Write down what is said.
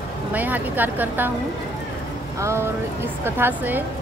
मैं यहाँ की कार्यकर्ता हूँ और इस कथा से।